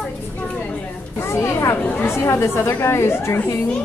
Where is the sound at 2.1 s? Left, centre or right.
Left.